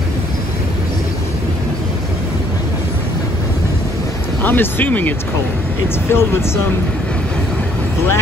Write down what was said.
I'm assuming it's coal. It's filled with some black